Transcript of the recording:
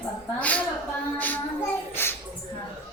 बाप्पा बाप्पा.